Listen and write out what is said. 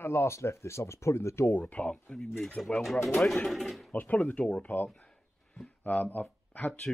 I last left this, I was pulling the door apart. Let me move the welder out of the way. I was pulling the door apart. I've had to